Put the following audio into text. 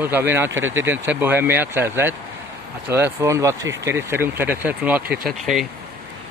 @residencebohemia.cz a telefon 24 710 033.